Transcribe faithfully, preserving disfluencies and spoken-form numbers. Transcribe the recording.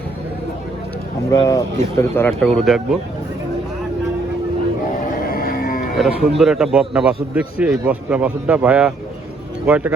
আমরা বিস্তারিত আর একটা গরু দেখবো। এটা সুন্দর একটা বকনা বাছুর দেখছি। এই বকনা বাছুরটা ভাইয়া কয় টাকা?